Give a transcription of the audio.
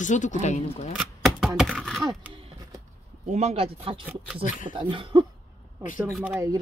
주워 듣고 다니는 거야? 난 다 5만 가지 다 주워 듣고 다녀. 어떤 엄마가 얘기를.